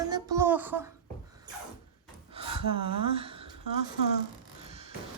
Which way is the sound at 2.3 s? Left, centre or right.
Centre.